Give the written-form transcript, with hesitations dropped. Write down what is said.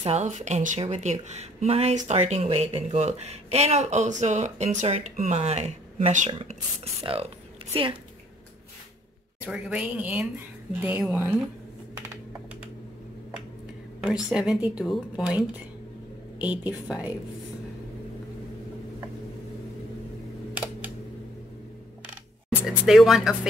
Myself and share with you my starting weight and goal, and I'll also insert my measurements. So see ya. We're weighing in day one. We're 72.85. It's day one of